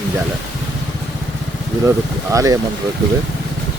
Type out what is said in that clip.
இந்தியாவில் இதில் ஒரு ஆலயம் ஒன்று இருக்குது.